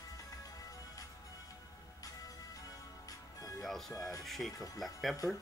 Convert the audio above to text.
And we also add a shake of black pepper.